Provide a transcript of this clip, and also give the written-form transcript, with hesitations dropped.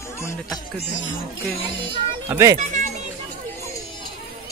मुंडे तक दे। अबे।